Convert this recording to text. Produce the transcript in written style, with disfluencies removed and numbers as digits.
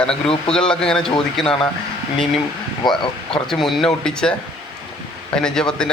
കാരണം ഗ്രൂപ്പുകളിലൊക്കെ ഇങ്ങനെ ചോദിക്കുന്നതാണ്, ഇനിയും കുറച്ച് മുന്നേ ഒട്ടിച്ച 15-10-ന്റെ.